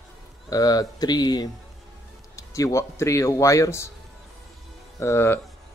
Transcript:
Three wires.